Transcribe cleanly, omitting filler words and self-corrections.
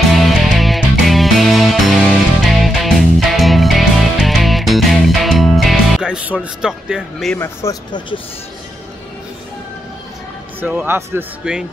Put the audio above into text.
Guys saw the stock there, made my first purchase. So after the screen,